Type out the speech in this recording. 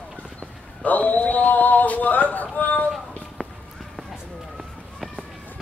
الله أكبر.